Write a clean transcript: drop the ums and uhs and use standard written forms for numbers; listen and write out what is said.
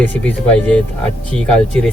Recipes पाहिजेत, आजची कालची.